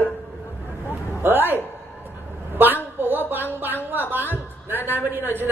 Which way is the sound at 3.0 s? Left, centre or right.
Right.